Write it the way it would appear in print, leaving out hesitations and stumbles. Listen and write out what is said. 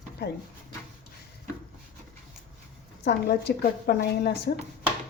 काही चांगला चिकटपणा येईल असं.